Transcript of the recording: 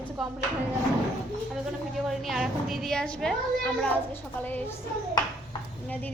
Complete হয়ে গেছে, আমি কোনো ভিডিও করিনি। আর এখন দিদি আসবে, আমরা আজকে সকালে এসেছি। দিদি।